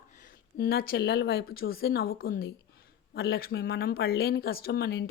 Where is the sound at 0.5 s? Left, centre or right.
Left.